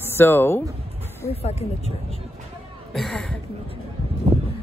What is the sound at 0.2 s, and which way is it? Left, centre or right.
Speech, centre.